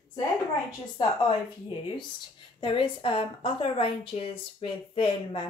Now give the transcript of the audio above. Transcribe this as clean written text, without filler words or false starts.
So they're the ranges that I've used. There is other ranges within